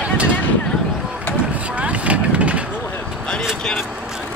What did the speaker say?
I need a canopy.